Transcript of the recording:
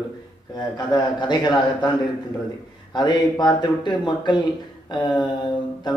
கதைகளாகத்தான் இருக்கின்றது. அதை பார்த்துவிட்டு மக்கள்.